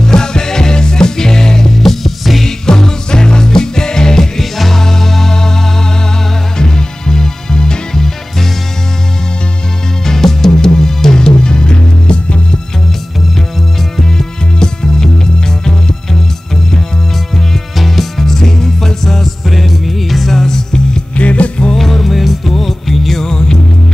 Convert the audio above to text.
Otra vez en pie, si conservas tu integridad. Sin falsas premisas que deformen tu opinión.